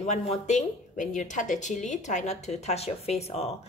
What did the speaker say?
One more thing, when you touch the chili, try not to touch your face or